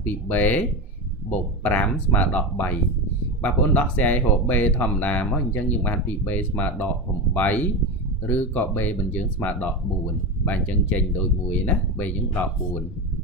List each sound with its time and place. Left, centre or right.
0.0 s speech: left
1.6 s speech: left